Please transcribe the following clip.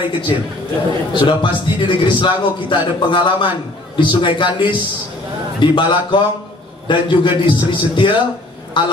Kecil. Sudah pasti di negeri Selangor kita ada pengalaman di Sungai Kandis, di Balakong dan juga di Sri Setia.